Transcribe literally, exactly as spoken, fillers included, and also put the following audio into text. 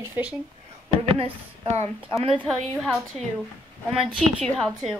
Fishing. We're gonna, um, I'm gonna tell you how to, I'm gonna teach you how to.